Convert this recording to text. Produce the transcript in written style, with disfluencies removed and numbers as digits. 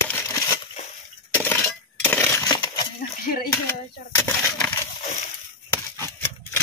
May nga pira yung short.